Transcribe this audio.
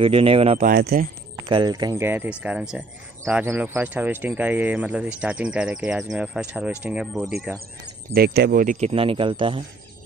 Video नहीं बना पाए थे, कल कहीं गए थे इस कारण से। तो आज हम लोग फर्स्ट हार्वेस्टिंग का ये मतलब स्टार्टिंग कर रहे हैं कि आज मेरा फर्स्ट हार्वेस्टिंग है बोदी का। तो देखते हैं बोदी कितना निकलता है।